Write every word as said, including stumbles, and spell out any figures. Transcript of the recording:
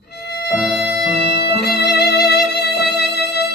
(no speech)